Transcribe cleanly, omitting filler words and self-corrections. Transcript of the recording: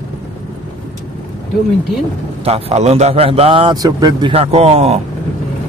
Tô mentindo? Tá falando a verdade, seu Pedro de Jacó.